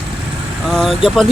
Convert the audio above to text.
Japan.